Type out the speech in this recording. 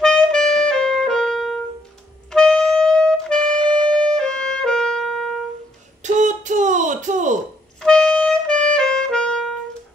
2, 2, 2.